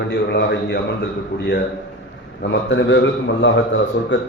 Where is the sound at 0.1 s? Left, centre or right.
Left.